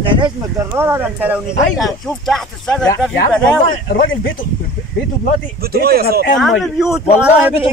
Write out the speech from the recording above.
ده ناس متضرره، ده انت لو نزلت هتشوف تحت الشجر ده في يا عم بلاوي. والله الراجل بيته دلوقتي بيته مية غرقان يا عم مية. بيوت وأراضي. والله بيته.